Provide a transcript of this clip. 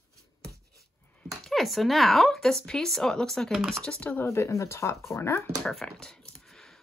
Okay, so now this piece, oh, it looks like I missed just a little bit in the top corner. Perfect.